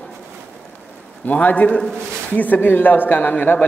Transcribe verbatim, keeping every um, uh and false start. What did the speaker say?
मुहाजिर फ़ी सबीलिल्लाह उसका नाम नहीं रहा।